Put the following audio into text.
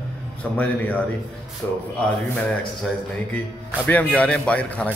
समझ नहीं आ रही। तो आज भी मैंने एक्सरसाइज नहीं की। अभी हम जा रहे हैं बाहर खाना।